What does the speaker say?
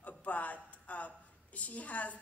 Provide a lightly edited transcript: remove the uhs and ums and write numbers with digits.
But she has